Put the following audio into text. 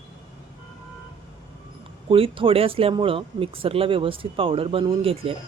कुळीत थोडे असल्यामुळं मिक्सरला व्यवस्थित पावडर बनवून घेतली आहे.